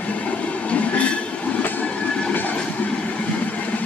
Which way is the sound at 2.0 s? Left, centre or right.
Left.